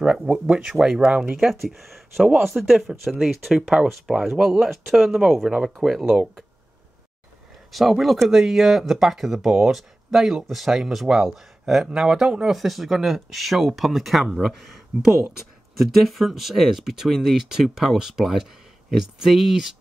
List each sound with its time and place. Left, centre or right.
0.0 s speech: right
1.5 s speech: centre
7.7 s speech: centre